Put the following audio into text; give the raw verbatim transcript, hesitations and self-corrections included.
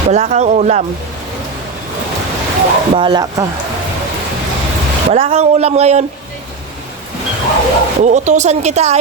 Wala kang ulam. Bahala ka. Wala kang ulam ngayon. Uutusan kita.